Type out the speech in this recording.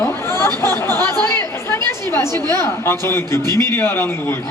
아, 저기 상의하시지 마시고요. 아, 저는 그 비밀이야라는 곡을.